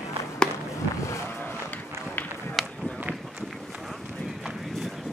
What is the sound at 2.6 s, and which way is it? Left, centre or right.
Run, centre.